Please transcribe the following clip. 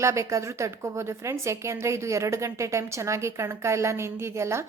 ಬೇಕಾದರೂ ತಡ್ಕೋಬೋದು ಫ್ರೆಂಡ್ಸ್. ಯಾಕೆ ಅಂದರೆ ಇದು 2 ಗಂಟೆ ಟೈಮ್ ಚೆನ್ನಾಗಿ ಕಣಕ ಎಲ್ಲ ನೆಂದಿದೆಯಲ್ಲ.